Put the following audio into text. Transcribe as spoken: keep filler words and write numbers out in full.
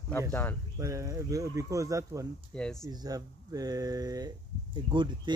Yes. I've done. But, uh, be- because that one Yes. is a, uh, a good thing.